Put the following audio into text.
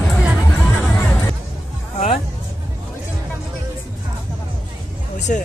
হ্যাঁ হয়েছে।